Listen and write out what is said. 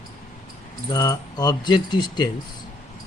The object distance.